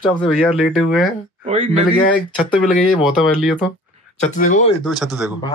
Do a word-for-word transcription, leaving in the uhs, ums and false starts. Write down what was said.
चुपचाप से भैया लेटे हुए हैं। मिल गया एक छत मिल गई है, बहुत है मेरे लिए तो। छत देखो, दो छत देखो।